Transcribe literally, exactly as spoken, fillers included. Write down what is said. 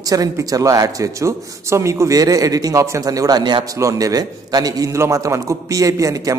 Picture in picture లో add చేయొచ్చు. So మీకు వేరే ఎడిటింగ్ ఆప్షన్స్ అన్ని కూడా అన్ని యాప్స్ లో ఉండేవే, కానీ ఇందులో మాత్రం మనకు పిఐపి అని.